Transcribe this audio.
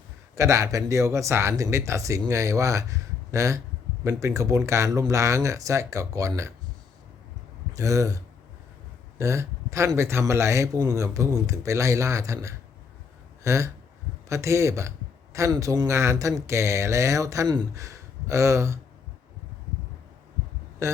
กระดาษแผ่นเดียวก็ศาลถึงได้ตัดสินไงว่านะมันเป็นขบวนการล้มล้างอะแซะกับก่อนอะ นะท่านไปทำอะไรให้พวกมึงถึงไปไล่ล่าท่านอะ ฮะ พระเทพอะท่านทรงงานท่านแก่แล้วท่าน